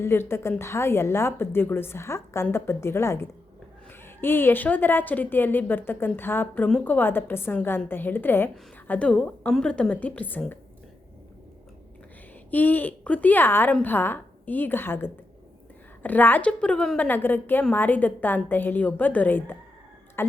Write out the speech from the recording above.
ಇಲ್ಲಿರ್ತಕ್ಕಂತಹ ಎಲ್ಲ ಪದ್ಯಗಳು ಸಹ ಕಂದ ಪದ್ಯಗಳಾಗಿದೆ. ಈ ಯಶೋಧರ ಚರಿತೆಯಲ್ಲಿ ಬರ್ತಕ್ಕಂತಹ ಪ್ರಮುಖವಾದ ಪ್ರಸಂಗ ಅಂತ ಹೇಳಿದರೆ ಅದು ಅಮೃತಮತಿ ಪ್ರಸಂಗ. ಈ ಕೃತಿಯ ಆರಂಭ ಈಗ ಆಗುತ್ತೆ. ರಾಜಪುರವೆಂಬ ನಗರಕ್ಕೆ ಮಾರಿದತ್ತ ಅಂತ ಹೇಳಿ ಒಬ್ಬ ದೊರೆ ಇದ್ದ.